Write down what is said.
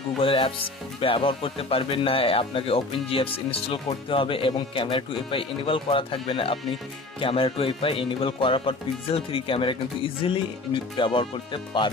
গুগলের অ্যাপস ব্যবহার করতে পারবেন না, আপনাকে OpenG apps install করতে হবে এবং camera two API enable করা থাকবে না। আপনি camera two API enable করার পর পিক্সেল 3 ক্যামেরা কিন্তু ইজিলি ব্যবহার করতে পারবেন।